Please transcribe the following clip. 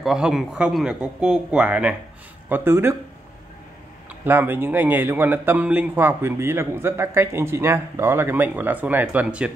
Có hồng không này, có cô quả này, có tứ đức. Làm về những ngành nghề liên quan đến tâm linh, khoa học huyền bí là cũng rất đắt cách anh chị nhá. Đó là cái mệnh của lá số này, tuần triệt.